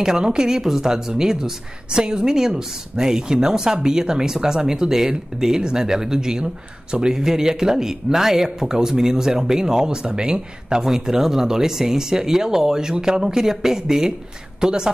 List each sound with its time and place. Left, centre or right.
0.0 s speech: centre